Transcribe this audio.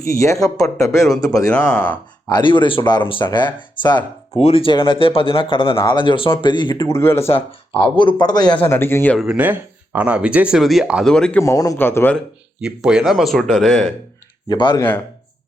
ஏகப்பட்ட பேர் வந்து பார்த்தீங்கன்னா அறிவுரை சொல்ல ஆரம்பிச்சிட்டாங்க. சார், பூரி ஜெகநாத்தே பார்த்தீங்கன்னா கடந்த 4-5 வருஷமாக பெரிய ஹிட்டு கொடுக்கவே இல்லை சார், அவர் படத்தை ஏன் சார் நடிக்கிறீங்க அப்படின்னு. ஆனால் விஜய் சேதுபதி அது வரைக்கும் மௌனம் காத்தவர் இப்போ என்னம்மா சொல்லிட்டாரு, இங்கே பாருங்க.